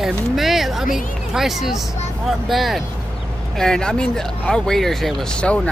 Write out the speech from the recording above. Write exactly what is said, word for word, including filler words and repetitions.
And man, I mean, prices aren't bad. And I mean, our waiters, it was so nice.